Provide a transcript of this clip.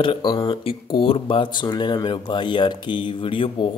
एक और बात सुन लेना मेरे भाई यार कि वीडियो बहुत।